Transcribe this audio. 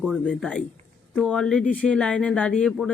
করবে তাই। তো অলরেডি সে লাইনে দাঁড়িয়ে পড়ে।